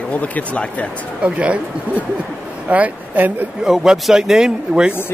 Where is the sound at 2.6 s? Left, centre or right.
Right.